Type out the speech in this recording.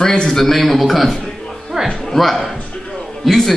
France is the name of a country. Right. Right. You said.